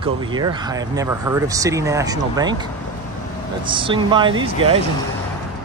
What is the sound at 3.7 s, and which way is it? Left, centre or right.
Speech, centre.